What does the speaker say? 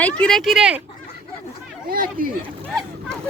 এই কিরে কিরে? কি?